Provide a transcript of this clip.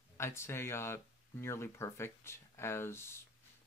I'd say nearly perfect, as